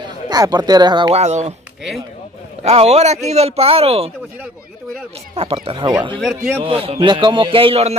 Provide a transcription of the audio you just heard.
Ah, el portero es aguado. ¿Qué? Ahora aquí hizo el paro. Yo te voy a decir algo, yo te voy a decir algo. Ah, portero es aguado. El primer tiempo. No es como Keylor.